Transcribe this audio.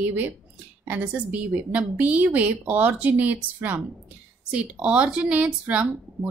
A wave and this is B wave. Now B wave originates from, see, it originates from